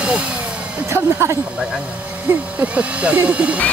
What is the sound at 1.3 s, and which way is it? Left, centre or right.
Speech, centre.